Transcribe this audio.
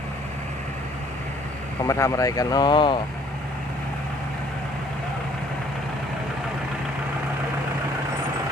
เขามาทำอะไรกันเนาะ